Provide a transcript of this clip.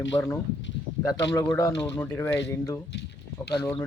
మెంబర్ను. గతంలో కూడా 100-125 ఇండ్లు, ఒక 100.